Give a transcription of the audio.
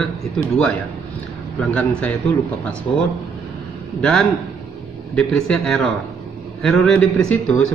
Itu dua ya. Pelanggan saya itu lupa password dan depresi error. Errornya depresi itu.